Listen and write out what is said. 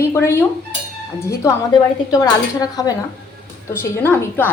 করে নিও। আর যেহেতু আমাদের বাড়িতে একটু আবার আলু ছাড়া খাবে না, তো সেই জন্য আমি একটু।